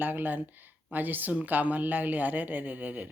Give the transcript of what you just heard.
लागला आणि माझी सून कामाला लागली. अरे रे रे रे रे.